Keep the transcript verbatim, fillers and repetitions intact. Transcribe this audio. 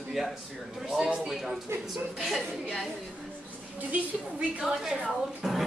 The atmosphere and went all the way down toward the surface. Do these people recollect their phone?